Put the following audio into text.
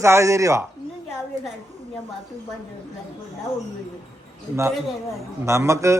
സാഹചര്യമാ. ഇന്നും രാവിലെ സരക്ക് ഞാൻ ബാത്റൂം പോകാൻ സരക്ക് കൊണ്ടുവരും. നമുക്ക്.